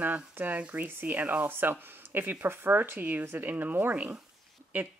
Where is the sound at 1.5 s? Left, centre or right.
Right.